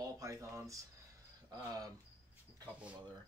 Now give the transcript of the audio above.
Ball pythons, a couple of other.